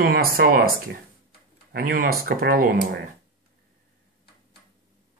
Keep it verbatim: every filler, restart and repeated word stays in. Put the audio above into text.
У нас салазки. Они у нас капролоновые.